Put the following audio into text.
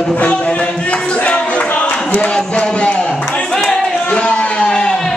Play Zelda? Yeah, Zelda! Yeah!